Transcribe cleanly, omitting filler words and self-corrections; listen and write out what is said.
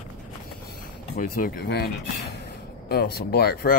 We took advantage of some Black Friday.